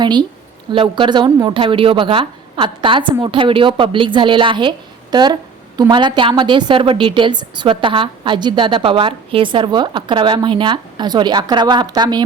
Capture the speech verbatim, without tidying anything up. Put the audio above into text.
बहिणी, लवकर जाऊन मोठा व्हिडिओ बघा. आत्ताच मोठा व्हिडिओ पब्लिक झालेला आहे, तर तुम्हाला त्यामध्ये सर्व डिटेल्स स्वतः अजितदादा पवार हे सर्व अकराव्या महिन्या, सॉरी, अकरावा हप्ता मे.